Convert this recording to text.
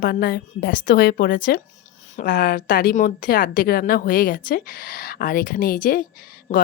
বান্নায় ব্যস্ত হয়ে পড়েছে, আর তারই মধ্যে অর্ধেক রান্না হয়ে গেছে। আর এখানে এই যে।